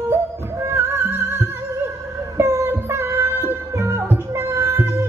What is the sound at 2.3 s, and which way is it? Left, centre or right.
Music, right.